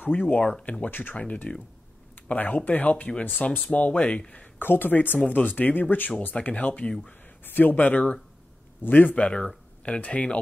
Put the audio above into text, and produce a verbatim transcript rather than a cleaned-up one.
Who you are and what you're trying to do. But I hope they help you in some small way cultivate some of those daily rituals that can help you feel better, live better, and attain a